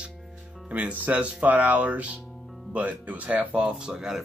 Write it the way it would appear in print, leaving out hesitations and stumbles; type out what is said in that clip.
I mean, it says $5, but it was half off, so I got it.